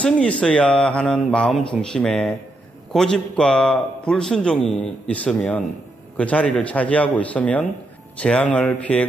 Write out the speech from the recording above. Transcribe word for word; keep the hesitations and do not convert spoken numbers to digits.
말씀이 있어야 하는 마음 중심에 고집과 불순종이 있으면, 그 자리를 차지하고 있으면 재앙을 피해.